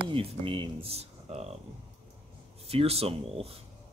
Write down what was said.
Means fearsome wolf.